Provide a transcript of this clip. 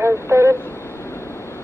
Status.